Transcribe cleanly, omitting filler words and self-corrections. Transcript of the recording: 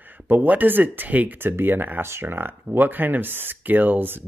But what does it take to be an astronaut? What kind of skills